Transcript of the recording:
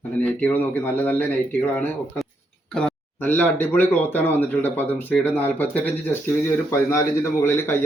നൈറ്റികൾ നോക്കി, നല്ല നല്ല നൈറ്റികളാണ് ഒക്കെ. നല്ല അടിപൊളി ക്ലോത്താണ് വന്നിട്ടുള്ളത്. പദംശ്രീയുടെ 48 ഇഞ്ച് ചെസ്റ്റ് വീതി, ഒരു 14 ഇഞ്ചിന്റെ മുകളിൽ.